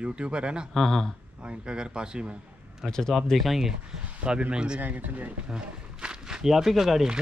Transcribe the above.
YouTuber है ना? हाँ। हाँ, इनका घर पास ही में है। अच्छा, तो आप दिखाएंगे तो अभी मैं बिल्कुल दिखाएंगे, चलिए आइए। हाँ, ये आप ही का गाड़ी है?